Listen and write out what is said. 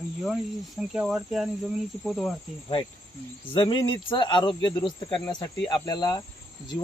जीवाणूची संख्या वाढते आणि जमिनीची पोत वाढते. राईट. जमिनीचं आरोग्य दुरुस्त करण्यासाठी आपल्याला.